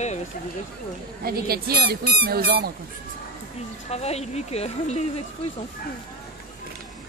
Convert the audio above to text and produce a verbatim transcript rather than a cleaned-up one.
Ouais, c'est des expos. Ouais. Ah, dès qu'elle tire, du coup, il se met aux ordres, quoi. C'est plus du travail, lui, que les expos, ils s'en foutent.